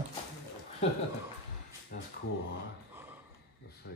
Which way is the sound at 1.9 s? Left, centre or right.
Left.